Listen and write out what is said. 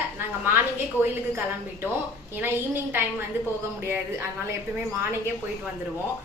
நாங்கள் மார்னிங்கே கோயிலுக்கு கிளம்பிட்டோம். ஏன்னா ஈவினிங் டைம் வந்து போக முடியாது. அதனால எப்பயுமே மார்னிங்கே போயிட்டு வந்துடுவோம்.